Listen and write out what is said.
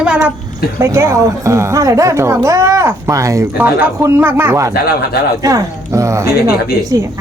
มารับไปแก้เอามาเลยเด้อพี่น้องเด้อ มาให้ ขอบพระคุณมาก ว่าน สาเราครับสาเรา ๆอ่า เออ นี่ครับพี่ สี่